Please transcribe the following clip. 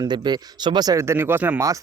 అని చెప్పి శుభ అయితే నీకోసమే మాస్క్.